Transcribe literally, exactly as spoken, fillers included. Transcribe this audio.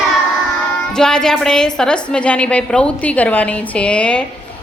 જો આજે આપણે સરસ મજાની ભાઈ પ્રવૃત્તિ કરવાની છે.